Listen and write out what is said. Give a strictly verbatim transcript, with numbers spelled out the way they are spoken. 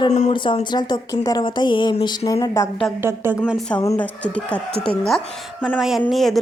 రెండు మూడు సంవత్సరాలు తొక్కిన తర్వాత ఏ మిషన్ అయినా Doug Doug Doug Doug మన సౌండ్ వస్తుంది ఖచ్చితంగా. మనం అవన్నీ ఎదురు.